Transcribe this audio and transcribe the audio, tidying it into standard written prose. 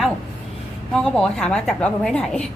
ว น้องก็บอกว่าถามว่าจับเราไปไว้ไหน